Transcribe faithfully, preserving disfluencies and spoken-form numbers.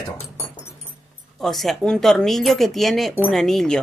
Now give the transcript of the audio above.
O sea, un tornillo que tiene un anillo.